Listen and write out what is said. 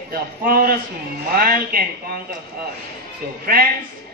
The power of smile can conquer heart. So friends,